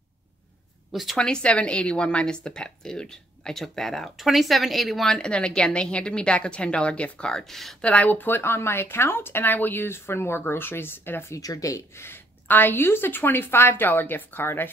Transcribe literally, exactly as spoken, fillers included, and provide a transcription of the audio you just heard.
Was twenty-seven eighty-one minus the pet food. I took that out. twenty-seven eighty-one, and then again, they handed me back a ten dollar gift card that I will put on my account and I will use for more groceries at a future date. I used a twenty-five dollar gift card. I